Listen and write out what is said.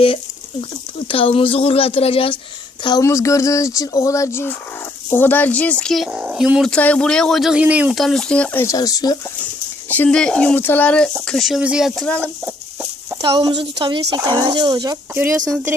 Tavuğumuzu kurgatıracağız. Tavuğumuz gördüğünüz için o kadar cins ki yumurtayı buraya koyduk, yine yumurtanın üstüne yapmaya çalışıyor. Şimdi yumurtaları köşemize yatıralım. Tavuğumuzu tutabilirsek tabii güzel olacak. Görüyorsunuz direkt.